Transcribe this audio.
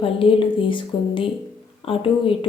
పల్లీలు తీసుకుంది. అటూ ఇటూ.